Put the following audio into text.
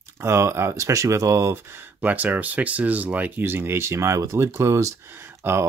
Especially with all of Black Seraph's fixes, like using the HDMI with the lid closed.